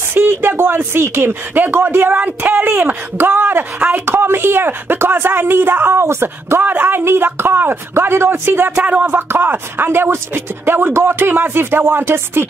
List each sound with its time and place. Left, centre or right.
0.1 s speech: right
1.5 s speech: right
2.1 s speech: right
6.6 s speech: right
6.9 s speech: right
8.7 s speech: right
9.3 s speech: right